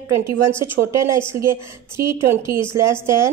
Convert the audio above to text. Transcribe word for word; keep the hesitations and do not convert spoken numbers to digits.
Twenty one से छोटा है ना, इसलिए three twenty is less than.